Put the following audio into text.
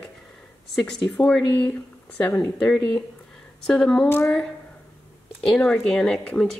60-40, 70-30. So the more inorganic material